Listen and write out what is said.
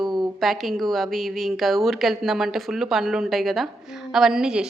Packing అవి ఇవి, ఇంకా ఊరికి వెళ్తున్నామంటే ఫుల్ పనులు ఉంటాయి కదా, అవన్నీ చేసి.